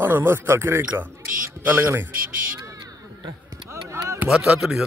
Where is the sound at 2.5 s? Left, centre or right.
Right.